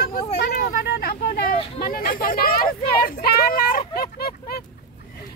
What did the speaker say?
Mano, ampaw na? Mano, ampaw na? $1.